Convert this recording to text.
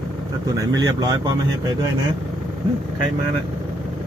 ถ้าตัวไหนไม่เรียบร้อยพ่อไม่ให้ไปด้วยนะ ใครมานะ